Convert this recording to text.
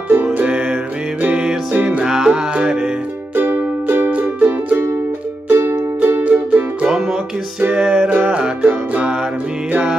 Poder vivir sin aire. Como quisiera calmar mi